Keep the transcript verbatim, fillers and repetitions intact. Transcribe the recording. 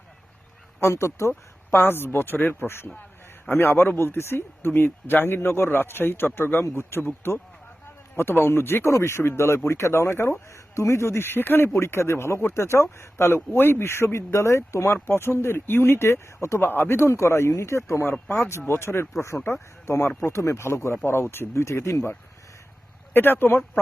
অন্তত পাঁচ বছরের প্রশ্ন। আমি আবারও বলতেছি, তুমি জাহাঙ্গীরনগর, রাজশাহী, চট্টগ্রাম গুচ্ছভুক্ত অথবা অন্য যে কোনো বিশ্ববিদ্যালয়ে পরীক্ষা দাও না কেন, তুমি যদি সেখানে পরীক্ষা দিয়ে ভালো করতে চাও, তাহলে ওই বিশ্ববিদ্যালয়ে তোমার পছন্দের ইউনিটে অথবা আবেদন করা ইউনিটে তোমার পাঁচ বছরের প্রশ্নটা তোমার প্রথমে ভালো করে পড়া উচিত, দুই থেকে তিনবার। এটা তোমার।